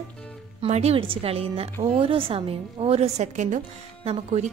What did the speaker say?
മടി പിടിച്ച് കളയുന്ന ഓരോ സമയവും ഓരോ സെക്കൻഡും നമുക്കൊരിക്കലും.